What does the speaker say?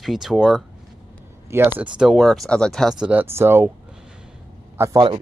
Tour. Yes, it still works as I tested it, so I thought it would.